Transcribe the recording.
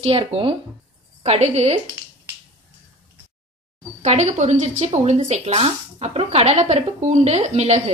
இருக்கும். கடுகு பொரிஞ்சிருச்சு. இப்போ உளுந்து சேர்க்கலாம். அப்புறம் கடலைப்பருப்பு, பூண்டு, மிளகு.